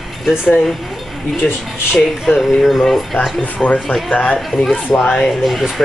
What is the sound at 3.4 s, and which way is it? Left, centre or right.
Speech, left.